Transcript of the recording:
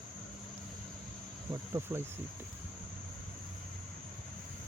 Butterfly seat.